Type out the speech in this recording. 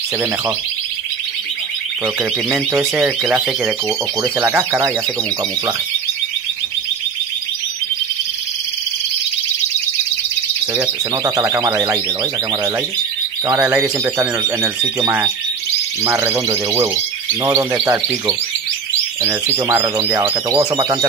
Se ve mejor. Porque el pigmento ese es el que le hace que le oscurece la cáscara y hace como un camuflaje. Se nota hasta la cámara del aire, ¿lo veis? La cámara del aire. La cámara del aire siempre está en el sitio más redondo del huevo, no donde está el pico, en el sitio más redondeado. Que estos huevos son bastante